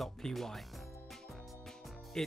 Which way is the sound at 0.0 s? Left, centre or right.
Centre.